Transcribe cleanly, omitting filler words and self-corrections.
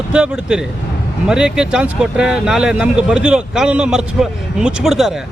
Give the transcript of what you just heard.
ಮರ್ತೇ ಬಿಡ್ತೀರಿ. ಮರೆಯೋಕ್ಕೆ ಚಾನ್ಸ್ ಕೊಟ್ಟರೆ ನಾಳೆ ನಮ್ಗೆ ಬರ್ದಿರೋ ಕಾನೂನು ಮುಚ್ಚಿಬಿಡ್ತಾರೆ.